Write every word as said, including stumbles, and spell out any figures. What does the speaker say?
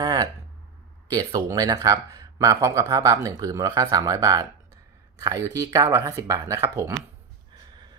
เกรดสูงเลยนะครับ มาพร้อมกับผ้าบัฟหนึ่งผืนมูลค่า สามร้อย บาท ขายอยู่ที่ เก้าร้อยห้าสิบ บาทนะครับผม